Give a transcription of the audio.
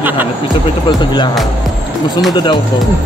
Picture-picture pa sa ilaha. Musunod na daw ko.